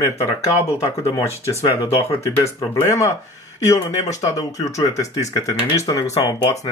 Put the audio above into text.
Kabel, tako da moći će sve da dohvati bez problema. I ono, nema šta da uključujete, stiskate ni ništa, nego samo.